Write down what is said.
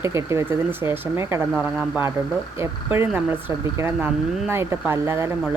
കെട്ടിവെച്ചതിന് ശേഷമേ കിടന്നുറങ്ങാൻ പാടുള്ളൂ. എപ്പോഴും നമ്മൾ ശ്രദ്ധിക്കണം, നന്നായിട്ട് പല്ലകലമുള്ള.